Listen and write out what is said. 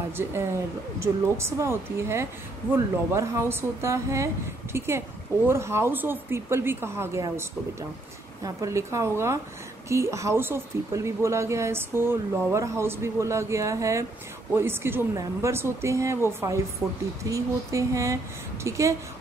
जो लोकसभा होती है वो लोअर हाउस होता है, ठीक है, और house of people भी कहा गया है उसको बेटा। यहाँ पर लिखा होगा कि house of people भी बोला गया है इसको, लोअर हाउस भी बोला गया है, और इसके जो मेंबर्स होते हैं वो 543 होते हैं, ठीक है।